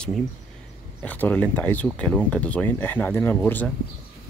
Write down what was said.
تصميم، اختار اللي انت عايزه كلون ك design. إحنا عندنا الغرزة.